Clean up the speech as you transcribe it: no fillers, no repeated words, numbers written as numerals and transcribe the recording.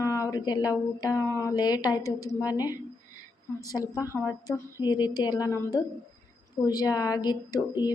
ಅವರಿಗೆಲ್ಲ ಊಟ ಲೇಟಾಯಿತು ತುಂಬಾ ಸ್ವಲ್ಪ. ಅವತ್ತು ಈ ರೀತಿ ಎಲ್ಲ ನಮ್ಮದು ಪೂಜೆ ಆಗಿತ್ತು. ಈ.